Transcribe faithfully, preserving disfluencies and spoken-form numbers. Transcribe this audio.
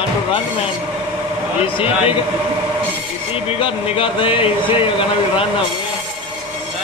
Want to run, man. He see big, he see bigger nigger there. He say you're gonna be run away.